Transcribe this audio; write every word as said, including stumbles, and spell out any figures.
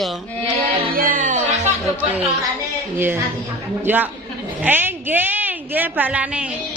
Iya. Oke. Iya. Ya. Eh, nggih, nggih balane.